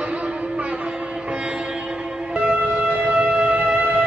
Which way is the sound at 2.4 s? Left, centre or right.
Right.